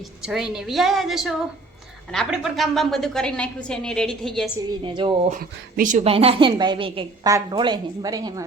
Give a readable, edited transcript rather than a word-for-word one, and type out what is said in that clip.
જોઈને વિયાયા જશો. અને આપણે પણ કામ બામ બધું કરી નાખ્યું છે ને રેડી થઈ ગયા છે. ને જો વિશુભાઈ, નારાયણભાઈ બે કંઈક ભાગ ઢોળે છે, ભરે છે.